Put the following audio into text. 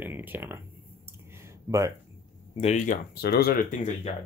In camera. But there you go. So those are the things that you gotta